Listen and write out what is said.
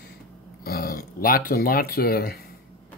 Lots and lots of